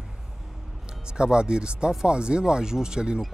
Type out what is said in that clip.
A escavadeira está fazendo o ajuste ali no